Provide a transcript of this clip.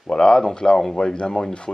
Voilà, donc là, on voit évidemment une